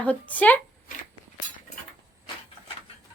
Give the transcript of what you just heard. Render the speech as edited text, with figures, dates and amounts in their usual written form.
হচ্ছে।